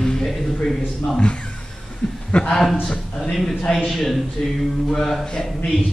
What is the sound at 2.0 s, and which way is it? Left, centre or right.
Chuckle, centre.